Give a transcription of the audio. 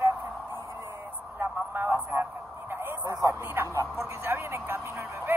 Argentina, la mamá va a ser argentina, es argentina, porque ya viene en camino el bebé.